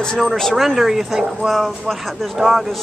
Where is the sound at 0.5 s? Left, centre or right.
Centre.